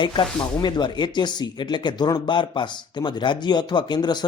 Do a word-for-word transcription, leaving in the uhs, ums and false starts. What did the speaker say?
લાયકાતમાં ઉમેદવાર એચએસસી એટલે કે ધોરણ બાર પાસ તેમજ રાજ્ય અથવા કેન્દ્ર.